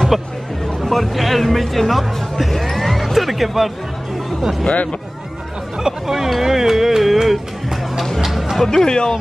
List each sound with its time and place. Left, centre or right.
0.7 s speech: centre
5.8 s speech: centre
8.2 s music: centre
8.6 s speech: centre